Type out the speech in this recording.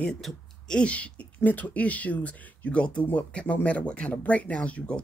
Mental issues you go through, no matter what kind of breakdowns you go